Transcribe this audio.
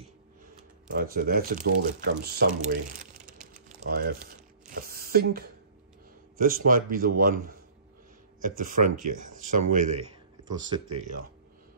Right, so that's a door that comes somewhere. I think this might be the one at the front here, somewhere there. It will sit there, yeah.